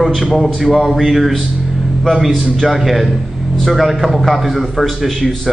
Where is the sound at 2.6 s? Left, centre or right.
Centre.